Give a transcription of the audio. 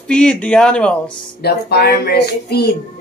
Feed the animals. The farmers feed.